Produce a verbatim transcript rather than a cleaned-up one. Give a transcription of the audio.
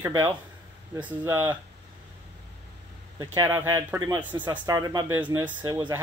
Tinkerbell. This is uh, the cat I've had pretty much since I started my business. It was a